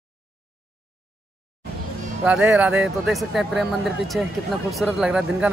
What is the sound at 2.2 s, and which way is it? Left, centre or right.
A man's voice, centre.